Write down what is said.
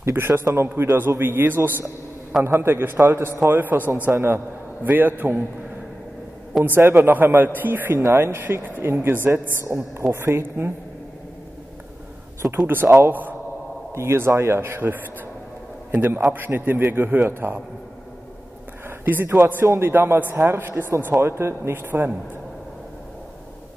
Liebe Schwestern und Brüder, so wie Jesus anhand der Gestalt des Täufers und seiner Wertung uns selber noch einmal tief hineinschickt in Gesetz und Propheten, so tut es auch die Jesaja-Schrift in dem Abschnitt, den wir gehört haben. Die Situation, die damals herrscht, ist uns heute nicht fremd.